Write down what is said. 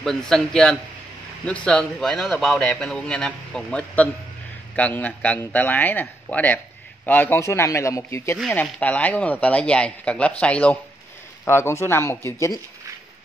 Bình xăng trên, nước sơn thì phải nói là bao đẹp luôn nha anh em, còn mới tinh. Cần nè, cần tay lái nè, quá đẹp. Rồi con số 5 này là 1,9 triệu nha anh em, tay lái của nó là tay lái dài, cần lắp xây luôn. Rồi con số 5 1,9 triệu.